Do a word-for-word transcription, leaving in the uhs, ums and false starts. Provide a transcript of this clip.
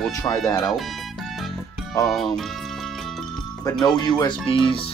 We'll try that out. Um, but no U S Bs.